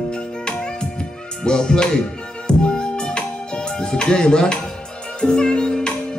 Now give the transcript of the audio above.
Well played. It's a game, right?